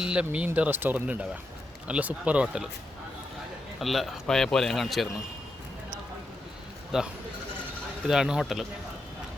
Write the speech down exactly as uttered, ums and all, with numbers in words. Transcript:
നല്ല മീനിന്റെ റെസ്റ്റോറൻറ്റ് ഉണ്ടാവുക, നല്ല സൂപ്പർ ഹോട്ടൽ, നല്ല പഴയ പോലെ ഞാൻ കാണിച്ചു തരുന്നു. ഇതാ ഇതാണ് ഹോട്ടൽ.